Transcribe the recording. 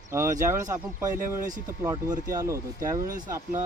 ज्यावेळेस आपण पहिल्या वेळेस इथं प्लॉटवरती आलो होतो, त्यावेळेस आपला